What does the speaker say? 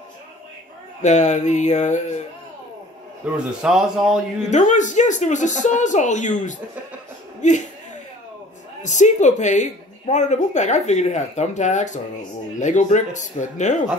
There was a Sawzall used? There was, yes, there was a Sawzall used. Yeah. Ciclope wanted a book bag. I figured it'd have thumbtacks or Lego bricks, but no. I